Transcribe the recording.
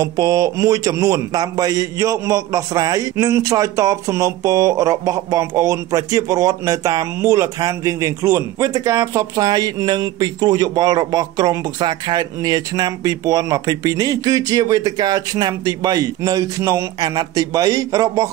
ពរមួយចំនួន ដើម្បីយកមកដោះស្រាយនិងឆ្លើយតបសំណូមពររបស់បងប្អូនប្រជាពលរដ្ឋនៅតាមមូលដ្ឋានរៀងៗខ្លួន។ វេទិកាផ្សព្វផ្សាយនិងពិគ្រោះយោបល់របស់ក្រុមប្រឹក្សាខេត្តនាឆ្នាំ2022នេះ គឺជាវេទិកាឆ្នាំទី3នៅក្នុងអាណត្តិទី3របស់